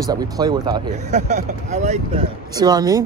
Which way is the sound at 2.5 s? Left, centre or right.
Centre.